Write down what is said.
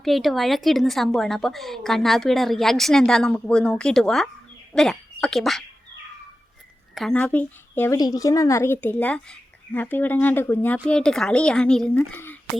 ആയിട്ട് വഴക്കിടുന്ന സംഭവമാണ്. അപ്പോൾ കണ്ണാപ്പിയുടെ റിയാക്ഷൻ എന്താ നമുക്ക് പോയി നോക്കിയിട്ട് പോവാം, വരാം. ഓക്കെ, ബാ. കണ്ണാപ്പി എവിടെ ഇരിക്കുന്നതെന്നറിയത്തില്ല. കണ്ണാപ്പി ഇവിടെ കണ്ട് കുഞ്ഞാപ്പിയായിട്ട് കളിയാണിരുന്ന്.